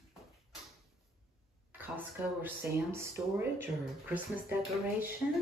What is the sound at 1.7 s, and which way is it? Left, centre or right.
Speech, centre.